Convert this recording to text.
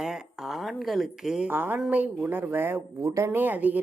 ஆண்களுக்கு ஆண்மை உணர்வை உடனே அதிகரி.